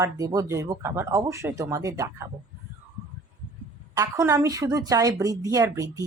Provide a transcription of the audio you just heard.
দেবো, জৈব খাবার, অবশ্যই তোমাদের দেখাবো। এখন আমি শুধু চাই বৃদ্ধি আর বৃদ্ধি।